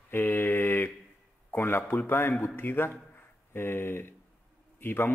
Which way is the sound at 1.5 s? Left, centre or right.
Left.